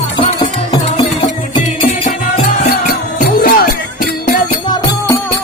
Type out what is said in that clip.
ఔరా రెడ్డి వినరా.